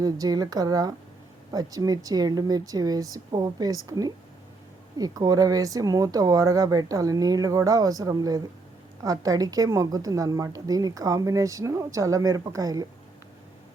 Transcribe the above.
జీలకర్ర, పచ్చిమిర్చి, ఎండుమిర్చి వేసి పోపు వేసుకుని ఈ కూర వేసి మూత ఓరగా పెట్టాలి. నీళ్ళు కూడా అవసరం లేదు, ఆ తడికే మగ్గుతుంది అనమాట. దీని కాంబినేషను చల్లమిరపకాయలు.